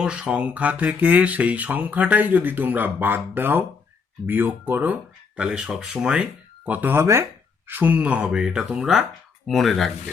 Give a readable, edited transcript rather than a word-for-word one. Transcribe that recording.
সংখ্যা থেকে সেই সংখ্যাটাই যদি তোমরা বাদ দাও, বিয়োগ করো, তাহলে সবসময় কত হবে? শূন্য হবে। এটা তোমরা মনে রাখবে।